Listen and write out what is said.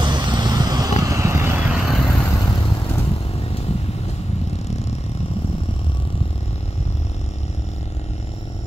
(no speech)